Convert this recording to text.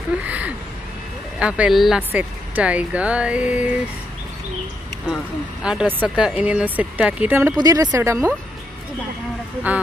അപ്പൊ എല്ലാം സെറ്റായി ഗൈസ്. ആ ഡ്രസ്സൊക്കെ ഇനി ഒന്ന് സെറ്റാക്കിയിട്ട് നമ്മുടെ പുതിയ ഡ്രസ്സ് എവിടെ അമ്മു? ആ.